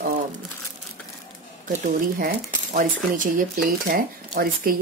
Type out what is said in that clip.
कटोरी है और इसके नीचे ये प्लेट है और इसके।